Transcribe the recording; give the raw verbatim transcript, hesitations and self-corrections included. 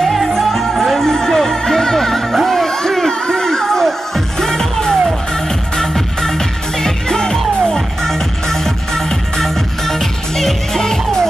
Here we go. Come on. One, two, three, four. Come on. Come on. Come on.